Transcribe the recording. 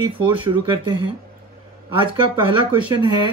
4 शुरू करते हैं। आज का पहला क्वेश्चन है।